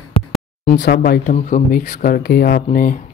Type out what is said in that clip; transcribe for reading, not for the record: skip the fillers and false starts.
इन सब आइटम को मिक्स करके आपने।